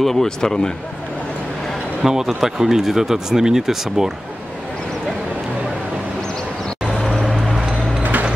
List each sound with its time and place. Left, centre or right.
0.0 s speech: centre
2.0 s speech: centre
7.1 s vehicle: centre
8.0 s a sound: right